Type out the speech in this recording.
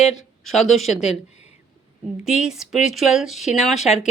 সদস্যদের। The spiritual cinema circle.